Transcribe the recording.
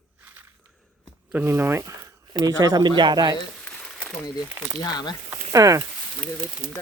ต้นนี้น้อย อันนี้ใช้ทำเป็นยาได้ ช่วงนี้ดีช่วงตี 5ไหม อ่า มันจะไปถึง